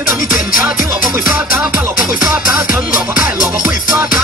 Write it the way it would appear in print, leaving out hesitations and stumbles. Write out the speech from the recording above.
让你检查，听老婆会发达，怕老婆会发达，疼老婆爱老婆会发达。